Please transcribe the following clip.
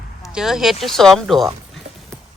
เจอเห็ดอยู่สองดอก